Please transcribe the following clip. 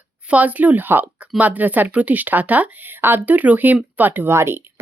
ফজলুল হক, মাদ্রাসার প্রতিষ্ঠাতা আব্দুর রহিম পাটোয়ারি।